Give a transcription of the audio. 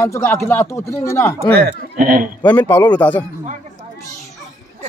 Chu ka kila tu tring na. Vai min pau lou ta chu.